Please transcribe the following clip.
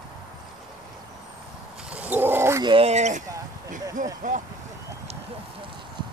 Oh yeah!